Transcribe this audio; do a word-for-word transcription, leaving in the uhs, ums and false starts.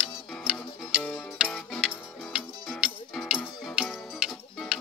(no speech)